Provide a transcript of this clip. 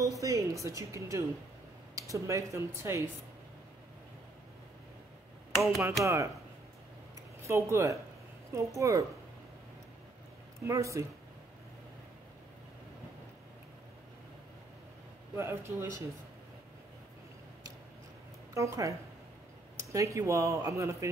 Things that you can do to make them taste. Oh my God. So good. So good. Mercy. That is delicious. Okay. Thank you all. I'm going to finish.